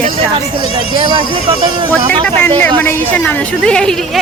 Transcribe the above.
প্রত্যেকটা প্যান্ডেল মানে ইসের নাম শুধু এই।